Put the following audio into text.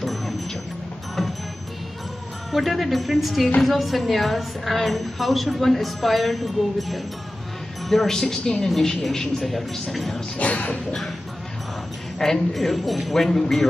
And materially. What are the different stages of sannyas and how should one aspire to go with them? There are 16 initiations that every sannyasi will perform. And when we